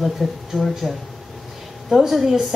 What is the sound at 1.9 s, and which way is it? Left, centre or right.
Speech, centre.